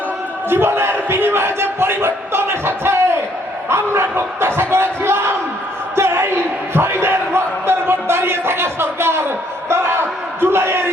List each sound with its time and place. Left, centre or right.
0.5 s crowd: right
3.7 s speech: right
6.0 s a sound: right